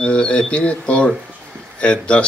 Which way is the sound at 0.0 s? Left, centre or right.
Centre.